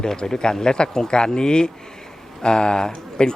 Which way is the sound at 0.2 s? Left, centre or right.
Left.